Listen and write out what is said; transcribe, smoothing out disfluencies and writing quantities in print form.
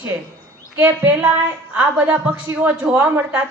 છે કે પહેલાં આ બધા પક્ષીઓ જોવા મળતા.